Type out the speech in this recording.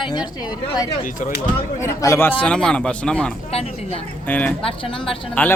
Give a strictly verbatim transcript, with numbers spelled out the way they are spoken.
കഴിഞ്ഞ വർഷം ഒരു പരി- അല്ല, ഭക്ഷണം വേണം, ഭക്ഷണം വേണം. കണ്ടിട്ടില്ല. എങ്ങനെ? ഭക്ഷണം, ഭക്ഷണം. അല്ല.